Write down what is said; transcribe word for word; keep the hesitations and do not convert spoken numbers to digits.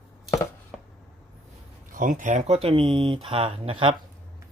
ของแถมก็จะมีถ่านนะครับ